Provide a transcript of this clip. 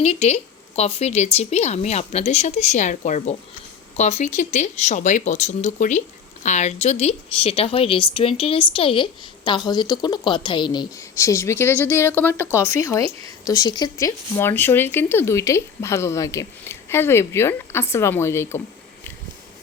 মিনিটে কফির রেসিপি আমি আপনাদের সাথে শেয়ার করব। কফি খেতে সবাই পছন্দ করি, আর যদি সেটা হয় রেস্টুরেন্টের স্টাইলে তাহলে তো কোনো কথাই নেই। শেষ বিকেলে যদি এরকম একটা কফি হয় তো সেক্ষেত্রে মন শরীর কিন্তু দুইটাই ভালো লাগে। হ্যালো এভরিওয়ান, আসসালামু আলাইকুম।